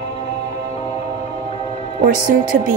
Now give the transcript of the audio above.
Or soon to be.